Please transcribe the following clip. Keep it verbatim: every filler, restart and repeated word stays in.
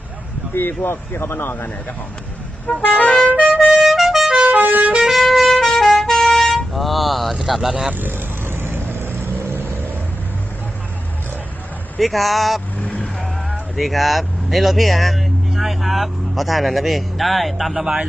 ที่พวกที่เขามานอนกันเนี่ยเจ้าของมัน อ๋อจะกลับแล้วนะครับ พี่ครับ สวัสดีครับนี่รถพี่เหรอฮะ ใช่ครับ ขอทานหน่อยนะพี่ ได้ตามสบาย